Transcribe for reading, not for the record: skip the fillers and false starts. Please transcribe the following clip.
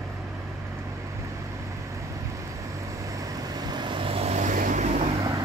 (no speech)